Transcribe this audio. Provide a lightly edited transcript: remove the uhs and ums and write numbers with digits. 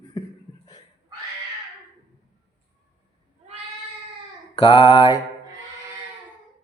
काय?